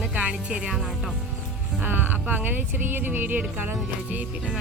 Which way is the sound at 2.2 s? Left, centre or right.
Right.